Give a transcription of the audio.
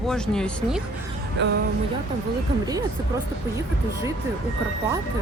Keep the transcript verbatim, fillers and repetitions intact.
Обожнюю сніг. Е, моя там велика мрія — це просто поїхати жити у Карпати.